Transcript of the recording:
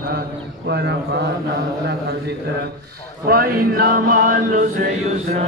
ورفعنا لك ذكرك فإن مع العسر يسرا.